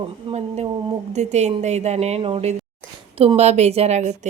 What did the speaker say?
ಒಂದು ಮುಗ್ಧತೆಯಿಂದ ಇದ್ದಾನೆ. ನೋಡಿದ್ರೆ ತುಂಬ ಬೇಜಾರಾಗುತ್ತೆ.